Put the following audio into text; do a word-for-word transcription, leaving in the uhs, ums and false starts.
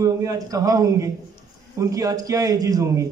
होंगे, आज कहाँ होंगे, उनकी आज क्या एजेस होंगी।